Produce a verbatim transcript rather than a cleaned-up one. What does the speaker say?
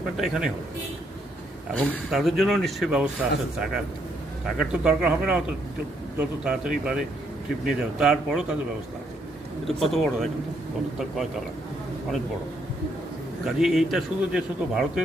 ব্যাপারটা এখানেই হবে এবং তাদের জন্য নিশ্চয়ই ব্যবস্থা আছে। থাকার থাকার তো দরকার হবে না, অত যত তাড়াতাড়ি পারে ট্রিপ নিয়ে যাবে, তারপরেও তাদের ব্যবস্থা আছে। এটা কত বড় দেখেন তো, কত কয়তলা, অনেক বড়। কাজে এইটা শুধু যে শুধু ভারতের।